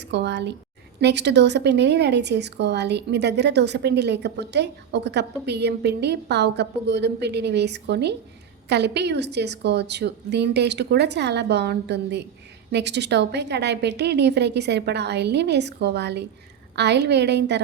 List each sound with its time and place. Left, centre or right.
0.0 s speech: right